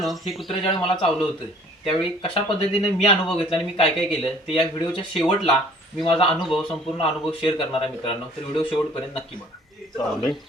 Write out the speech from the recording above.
हे कुत्रं ज्यावेळी मला चावलं होतं त्यावेळी कशा पद्धतीने मी अनुभव घेतला आणि मी काय काय केलं ते या व्हिडिओच्या शेवटला मी माझा अनुभव, संपूर्ण अनुभव शेअर करणार आहे मित्रांनो. तर व्हिडिओ शेवटपर्यंत नक्की बघा. चावलंय.